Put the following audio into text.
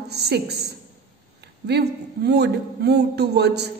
6. We would move towards.